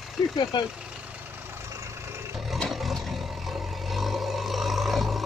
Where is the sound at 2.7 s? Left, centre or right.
Centre.